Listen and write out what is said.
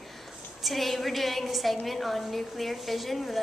Today we're doing a segment on nuclear fission with